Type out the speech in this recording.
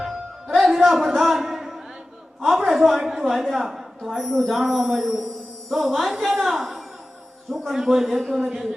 અરે વીરા પ્રધાન, આપણે જો આટલું હાલ્યા તો આટલું જાણવા મળ્યું તો વાંચ્યાના સુકન કોઈ લેતું નથી.